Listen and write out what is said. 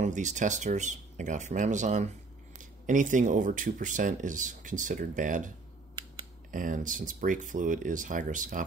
One of these testers I got from Amazon. Anything over 2% is considered bad, and since brake fluid is hygroscopic,